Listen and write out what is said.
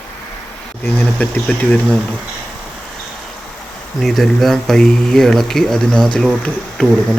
ഇങ്ങനെ പറ്റി പറ്റി വരുന്നുണ്ടോ. ഇനി ഇതെല്ലാം പയ്യെ ഇളക്കി അതിനകത്തിലോട്ട് ഇട്ട് കൊടുക്കണം.